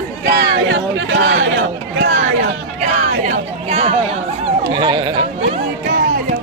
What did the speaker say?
加油！加油！加油！加油！加油！加油！